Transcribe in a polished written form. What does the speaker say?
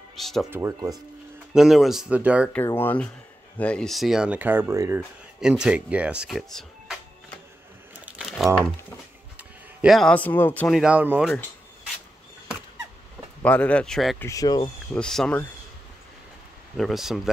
stuff to work with. Then there was the darker one that you see on the carburetor intake gaskets. Yeah, awesome little $20 motor. Bought it at Tractor Show this summer. There was some